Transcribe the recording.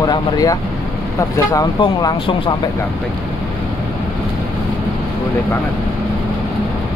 Murah meriah, kita bisa sambung langsung sampai Gamping. Boleh banget.